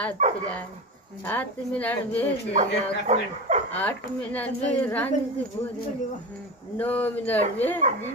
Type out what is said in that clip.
हाथ मिलाए, 7 मिनट में लीला को, 8 मिनट में रानी से बोले, 9 मिनट में।